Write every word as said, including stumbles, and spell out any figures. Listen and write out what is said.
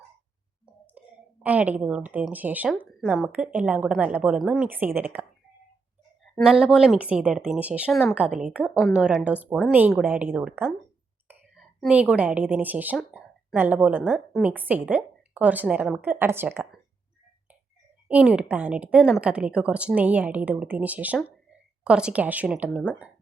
Add ചെയ്ത് കൊടുത്തതിന് ശേഷം നമുക്ക് എല്ലാം കൂടെ നല്ലപോലെ ഒന്ന് മിക്സ് ചെയ്തെടുക്കാം. നല്ലപോലെ മിക്സ് ചെയ്തെടുത്തതിന് ശേഷം നമുക്കതിലേക്ക് ഒന്നോ രണ്ടോ സ്പൂൺ നെയ്യും കൂടെ ആഡ് ചെയ്ത് കൊടുക്കാം. നെയ്യ് കൂടെ ആഡ് ചെയ്തതിന് ശേഷം നല്ലപോലെ ഒന്ന് മിക്സ് ചെയ്ത് കുറച്ച് നേരം നമുക്ക് അടച്ചു വെക്കാം. ഇനി ഒരു പാൻ എടുത്ത് നമുക്കതിലേക്ക് കുറച്ച് നെയ്യ് ആഡ് ചെയ്ത് കൊടുത്തതിന് ശേഷം കുറച്ച് കാഷ്യൂനട്ടൊന്ന്.